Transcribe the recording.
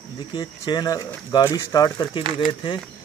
देखिए चेन गाड़ी स्टार्ट करके भी गए थे।